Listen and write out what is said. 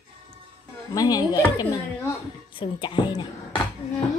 Má Hàng gửi cho mình sườn chạy nè.